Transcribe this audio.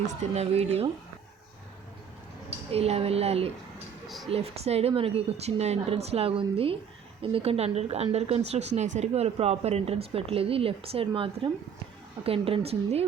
తీస్తున్న వీడియో. ఇలా వెళ్ళాలి. లెఫ్ట్ సైడ్ మనకి ఒక చిన్న ఎంట్రన్స్ లాగా ఉంది. ఎందుకంటే అండర్ కన్స్ట్రక్షన్ అయ్యేసరికి వాళ్ళు ప్రాపర్ ఎంట్రన్స్ పెట్టలేదు. లెఫ్ట్ సైడ్ మాత్రం ఒక ఎంట్రన్స్ ఉంది.